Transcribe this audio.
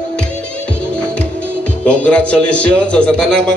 Congratulations. So sa tanang.